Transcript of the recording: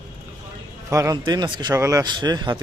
ফারহান 3 আজকে সকালে আসছে হাতি।